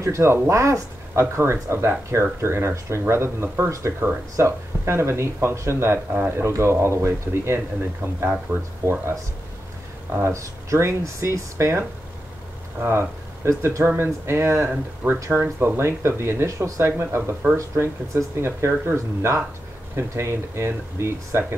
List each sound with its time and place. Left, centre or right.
0.0 s speech: right
6.1 s speech: right
6.4 s speech: right
10.3 s speech: right
12.8 s speech: right
17.0 s speech: right